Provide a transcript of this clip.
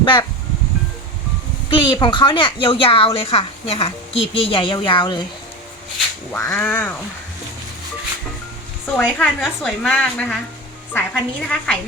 แบบ กลีบของเขาเนี่ยยาวๆเลยค่ะ เนี่ยค่ะกลีบใหญ่ๆยาวๆเลย ว้าว สวยค่ะเนื้อสวยมากนะคะ สายพันธุ์นี้นะคะไข่